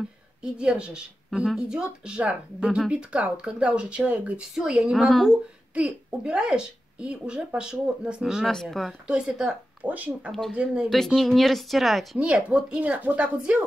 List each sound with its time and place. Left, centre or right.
0.4 s speech: centre
8.5 s speech: centre
9.0 s speech: centre
9.8 s speech: right
11.1 s speech: centre
12.2 s speech: centre